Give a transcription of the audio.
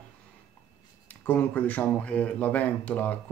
Comunque diciamo che la ventola